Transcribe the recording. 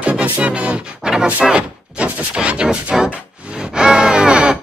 Can they see me when I'm outside? Just kidding, it was a joke.